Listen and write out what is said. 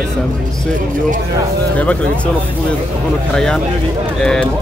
Saambuuse iyo waxyaaba kala gedisan oo fudud ee dadku cuni karayaan.